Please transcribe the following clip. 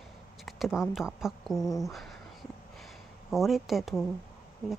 그때 마음도 아팠고 어릴 때도.